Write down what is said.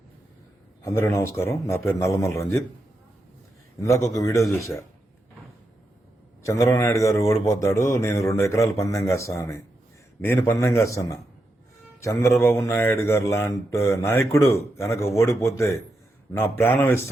అందరికీ నమస్కారం. నా పేరు నల్లమల రంజిత్. ఇందాక ఒక వీడియో చూసా, చంద్రబాబు నాయుడు గారు ఓడిపోతాడు, నేను 2 ఎకరాలు పందెం కాస్తానని. నేను పందెం కాస్తున్నా, చంద్రబాబు నాయుడు గారు లాంటి నాయకుడు కనుక ఓడిపోతే నా ప్రాణం ఇస్తాను.